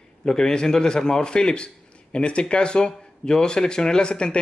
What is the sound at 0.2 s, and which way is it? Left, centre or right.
Speech, centre.